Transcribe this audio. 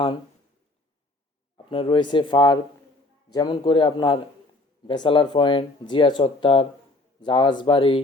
আপনার রয়েছে পার্ক, যেমন করে আপনার ব্যাচেলার পয়েন্ট, জিয়া চত্বর, জাহাজবাড়ি।